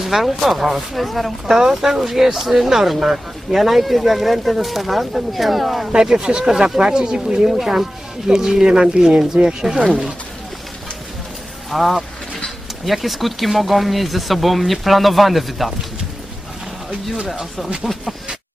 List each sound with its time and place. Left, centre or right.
0.0 s speech: centre
1.5 s speech: centre
3.6 s speech: centre
5.9 s speech: right
11.7 s speech: centre
17.9 s a sound: centre